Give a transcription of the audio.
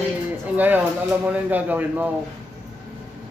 Eh, ngayon, alam mo na yung gagawin mo.